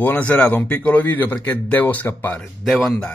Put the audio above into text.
Buona serata, un piccolo video perché devo scappare, devo andare.